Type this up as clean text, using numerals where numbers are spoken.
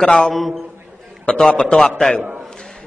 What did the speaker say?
ក្រោមបន្ទាប់បន្ទាប់ទៅ។